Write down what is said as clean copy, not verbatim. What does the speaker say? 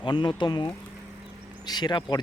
অন্যতম সেরা।